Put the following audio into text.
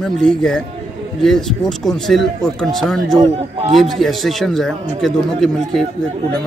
League है, ये sports council और कंसर्न जो गेम्स की एसोसिएशन हैं उनके दोनों के मिलके टूर्नामेंट।